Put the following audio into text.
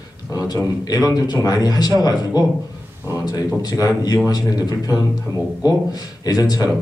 좀 예방접종 많이 하셔가지고 저희 복지관 이용하시는데 불편함 없고 예전처럼.